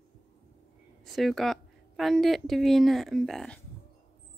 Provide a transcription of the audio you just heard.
So we've got Bandit, Davina and Bear.